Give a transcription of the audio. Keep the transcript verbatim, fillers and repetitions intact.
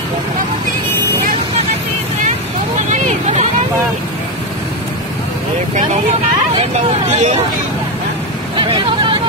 Bang Uti, jangan lupa kasih ya. Eh, fan Bang Uti, fan Bang Uti ya. Fan.